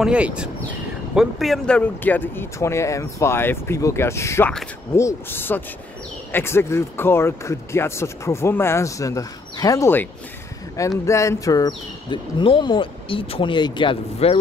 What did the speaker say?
E28. When BMW get the E28 M5, people get shocked. Whoa, such executive car could get such performance and handling. And then the normal E28 get very